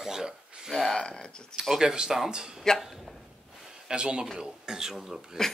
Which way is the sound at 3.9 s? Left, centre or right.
Centre.